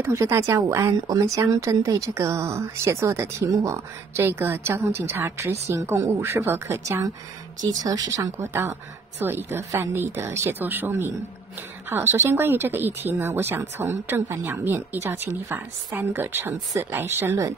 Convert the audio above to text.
同学，大家午安。我们将针对这个写作的题目哦，这个交通警察执行公务是否可将机车驶上国道，做一个范例的写作说明。好，首先关于这个议题呢，我想从正反两面，依照情理法三个层次来申论。